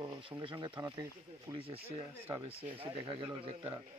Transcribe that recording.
সঙ্গে সঙ্গে থানা থেকে পুলিশ এসছে, স্টাফ এসছে, এসে দেখা গেল যে একটা